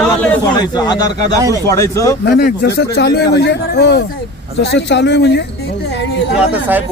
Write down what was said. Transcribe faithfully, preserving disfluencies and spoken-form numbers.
सोडायचं, आधार कार्ड दाखवून सोडायचं. नाही नाही जसं चालू आहे म्हणजे, हो, जसं चालू आहे म्हणजे. आता साहेब.